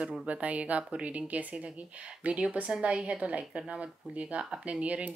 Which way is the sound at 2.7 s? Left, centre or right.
Right.